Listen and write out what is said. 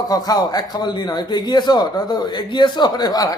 খাও, এক খাবার নিয়ে নাও, একটু এগিয়ে এসো, তো এগিয়ে এসো। রে বাড়া।